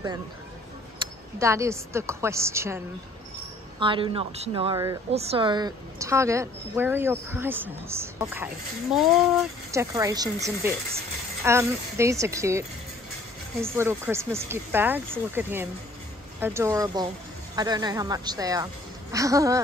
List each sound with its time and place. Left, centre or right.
0.9 s a woman's voice: centre
3.8 s a woman's voice: centre
9.7 s a woman's voice: centre